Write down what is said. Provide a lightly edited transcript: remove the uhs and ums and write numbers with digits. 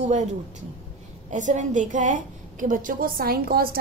2/√3। ऐसे मैंने देखा है कि बच्चों को साइन कॉस।